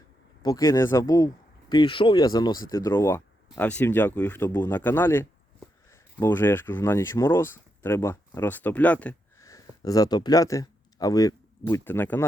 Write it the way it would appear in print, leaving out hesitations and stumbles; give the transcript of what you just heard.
Поки не забув, пішов я заносити дрова. А всім дякую, хто був на каналі. Бо вже, я ж кажу, на ніч мороз, треба розтопляти, затопляти. А ви будьте на каналі.